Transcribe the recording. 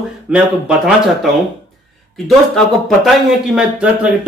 मैं आपको बताना चाहता हूं कि दोस्त आपको पता ही है कि मैं तरह तरह के।